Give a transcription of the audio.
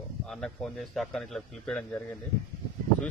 అన్నకు ఫోన్ చేసి అక్కని ఇట్లా పిలిపించడం జరిగింది.